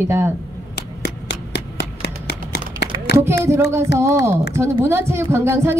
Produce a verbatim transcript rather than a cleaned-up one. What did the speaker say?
국회에 들어가서 저는 문화체육관광상임